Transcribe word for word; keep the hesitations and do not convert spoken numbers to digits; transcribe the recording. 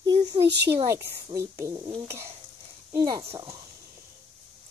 Usually she likes sleeping, and that's all.